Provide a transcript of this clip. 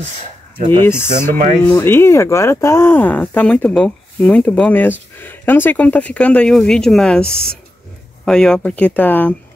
Já tá ficando mais. Ih, agora tá muito bom. Muito bom mesmo. Eu não sei como tá ficando aí o vídeo, mas... Aí, ó, porque tá...